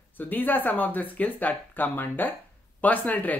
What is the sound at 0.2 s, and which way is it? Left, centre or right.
Speech, left.